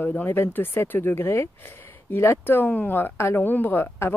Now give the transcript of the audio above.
dans les 27 degrés. Il attend à l'ombre avant.